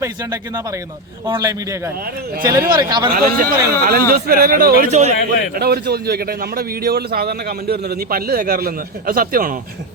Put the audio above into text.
പൈസ ഉണ്ടാക്കിയെന്നാ പറയുന്നത് ഓൺലൈൻ മീഡിയക്കാർ. ചിലര് പറയും, കമന്റ് ബോക്സിൽ പറയുന്നത്. അലൻ ജോസ് പെരേരയുടെ ഒരു ചോദ്യം, എടാ ഒരു ചോദ്യം ചോദിക്കട്ടെ. നമ്മുടെ വീഡിയോകളിൽ സാധാരണ കമന്റ് വരുന്നുണ്ട് നീ പല്ല് തേക്കാറില്ലെന്ന്, അത് സത്യമാണോ?